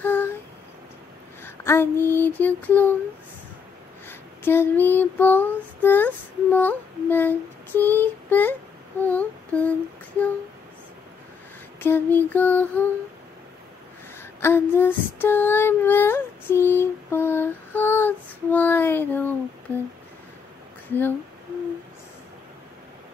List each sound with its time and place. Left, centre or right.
0.0 s a sound: centre
1.4 s a sound: centre
2.1 s female singing: centre
4.1 s female singing: centre
9.0 s humming: centre
11.8 s female singing: centre
14.4 s female singing: centre
19.7 s humming: centre